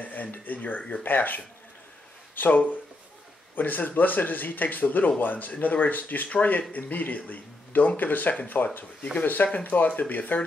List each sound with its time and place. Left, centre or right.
0.0 s speech: left